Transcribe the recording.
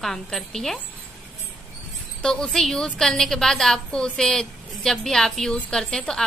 काम करती है। तो उसे यूज़ करने के बाद आपको उसे जब भी आप यूज़ करते हैं तो।